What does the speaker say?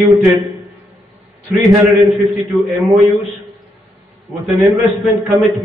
Executed 352 MOUs with an investment commitment.